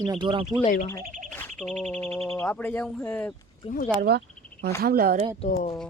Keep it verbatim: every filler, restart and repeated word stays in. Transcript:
એના ધોરા ફૂલ આવ્યા છે. તો આપણે જવું છે શું ચારવા થાંભલા અરે તો.